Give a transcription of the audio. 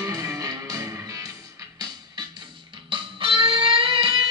(no speech)